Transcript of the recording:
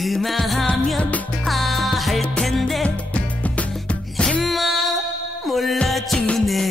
그만하면 다 할 텐데 내 마음 몰라주네.